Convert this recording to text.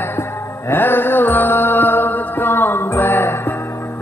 As a love that's gone bad.